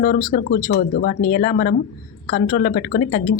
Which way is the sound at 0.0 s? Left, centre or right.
Left.